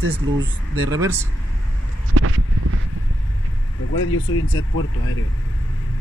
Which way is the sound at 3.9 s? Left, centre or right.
Left.